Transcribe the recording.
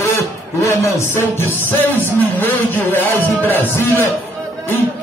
Uma mansão de 6 milhões de reais em Brasília, em